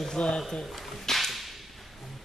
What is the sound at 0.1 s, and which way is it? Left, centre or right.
Speech, left.